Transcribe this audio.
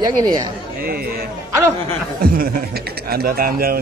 Yang ini ya? Iya. Aduh. Ada tanjau.